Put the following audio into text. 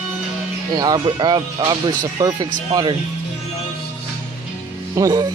And Aubrey's a perfect spotter.